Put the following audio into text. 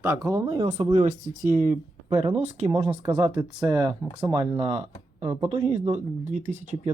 Так, головною особливістю цієї переноски, можна сказати, це максимальна потужність до 2500.